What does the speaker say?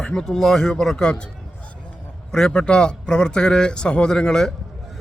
റഹ്മത്തുള്ളാഹി വബറകാത്ത്. പ്രിയപ്പെട്ട പ്രവർത്തകരെ, സഹോദരങ്ങളെ,